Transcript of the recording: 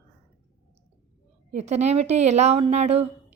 ఇతనేమిటి ఇలా ఉన్నాడు?